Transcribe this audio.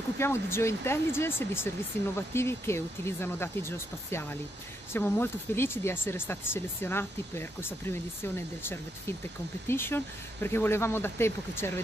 Occupiamo di geointelligence e di servizi innovativi che utilizzano dati geospaziali. Siamo molto felici di essere stati selezionati per questa prima edizione del Cerved Fintech Competition, perché volevamo da tempo che Cerved